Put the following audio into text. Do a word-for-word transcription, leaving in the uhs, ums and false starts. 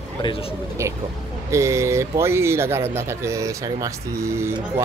Preso subito. Ecco. E poi la gara è andata che siamo rimasti in quattro.